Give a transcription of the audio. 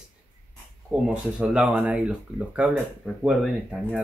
Cómo se soldaban ahí los cables, recuerden estañar.